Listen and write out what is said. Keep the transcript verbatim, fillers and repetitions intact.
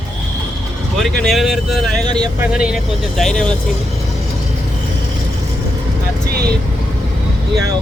కోరిక నెరవేరుతుందని అయ్యగారు చెప్పంగానే ఈయన కొంచెం ధైర్యం వచ్చింది. వచ్చి ఇక.